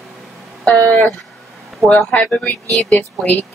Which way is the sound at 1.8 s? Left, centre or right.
Centre.